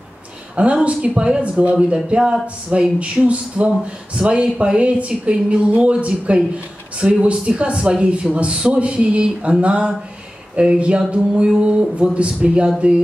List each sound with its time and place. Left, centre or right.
0.6 s speech: right